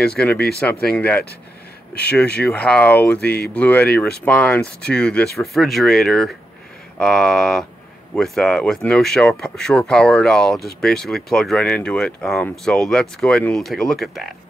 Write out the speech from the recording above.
Is going to be something that shows you how the Bluetti responds to this refrigerator with no shore power at all, just basically plugged right into it. So let's go ahead and take a look at that.